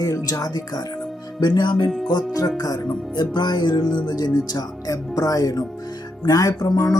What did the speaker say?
ജാതിക്കാരനും ബെന്യാമിൻ ഗോത്രക്കാരനും എബ്രായരിൽ നിന്ന് ജനിച്ച എബ്രായനും ന്യായപ്രമാണം.